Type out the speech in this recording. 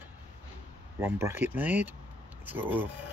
One bracket made. It's got a little